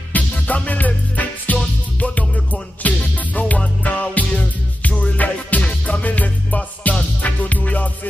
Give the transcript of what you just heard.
Come me left Kingston, go down the country. No one now wear jewelry like me. Come me left Boston to New York City.